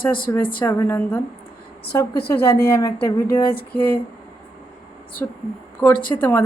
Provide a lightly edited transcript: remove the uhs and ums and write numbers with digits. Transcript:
শুভেচ্ছা, অভিনন্দন সব কিছু জানিয়ে আমি একটা ভিডিও আজকে করছি তোমাদের।